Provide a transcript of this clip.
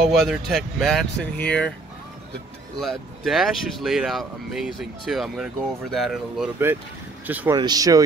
WeatherTech mats in here. The dash is laid out amazing too. I'm going to go over that in a little bit. Just wanted to show